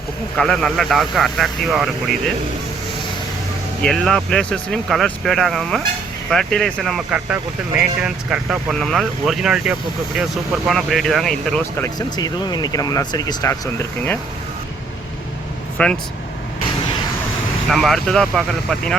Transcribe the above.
பூக்கும். கலர் நல்லா டார்க்காக அட்ராக்டிவாக வரக்கூடியது. எல்லா பிளேசஸ்லையும் கலர்ஸ் ஃபேட் ஆகாமல் ஃபர்டிலைசர் நம்ம கரெக்டாக கொடுத்து மெயின்டெனன்ஸ் கரெக்டாக பண்ணோம்னால் ஒரிஜினாலிட்டியாக பூக்கக்கூடிய சூப்பர்பான பிரீடு தாங்க இந்த ரோஸ் கலெக்ஷன்ஸ். இதுவும் இன்றைக்கி நம்ம நர்சரிக்கு ஸ்டாக்ஸ் வந்திருக்குங்க. ஃப்ரெண்ட்ஸ், நம்ம அடுத்ததாக பார்க்குறது பார்த்தீங்கன்னா.